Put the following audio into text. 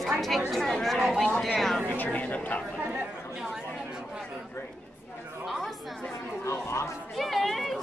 Take turns going down. Get your hand up top. Awesome. Oh, awesome. Yay!